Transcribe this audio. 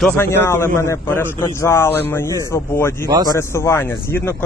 Доганяли мене, перешкоджали моїй свободі пересування згідно.